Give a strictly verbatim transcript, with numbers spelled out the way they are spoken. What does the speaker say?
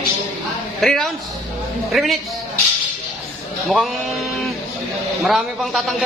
Three rounds? Three minutes. Mukhang marami pang tatanggal.